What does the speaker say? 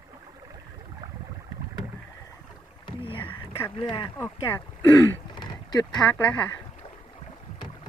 เนี่ยขับเรือออกจาก จุดพักแล้วค่ะ